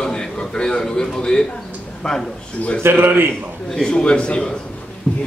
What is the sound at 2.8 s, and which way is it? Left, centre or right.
Speech, right.